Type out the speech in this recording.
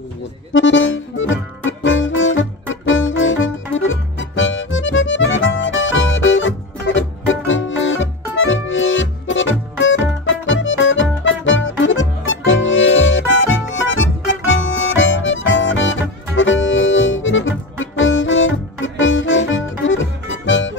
(no speech)